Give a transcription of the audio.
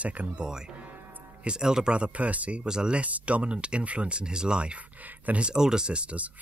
Second boy. His elder brother Percy was a less dominant influence in his life than his older sisters.